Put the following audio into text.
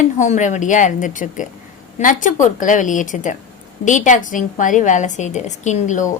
Home ரெமடியாக இருந்துட்டுருக்கு. நச்சு பொருட்களை வெளியேற்றுது. Detox drink மாதிரி வேலை செய்யுது. Skin glow.